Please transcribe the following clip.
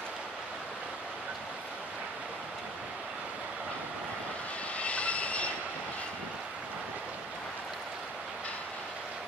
(no speech)